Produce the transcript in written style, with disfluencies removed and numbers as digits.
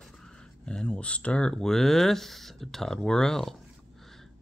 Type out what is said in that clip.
And we'll start with Todd Worrell.